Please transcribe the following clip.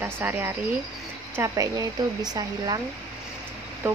Sehari-hari, capeknya itu bisa hilang.